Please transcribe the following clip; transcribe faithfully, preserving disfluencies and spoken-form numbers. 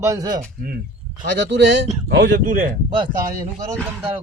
બંધ છે. હમ. આ જતું રહે. હવ, જતું રે. બસ તારે એનું કરો ને તમે તારે.